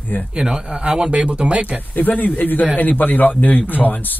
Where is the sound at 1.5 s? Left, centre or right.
Right.